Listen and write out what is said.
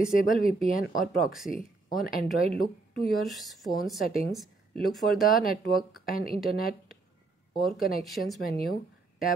Disable VPN or proxy. On Android, look to your phone settings. Look for the network and internet or connections menu. Tap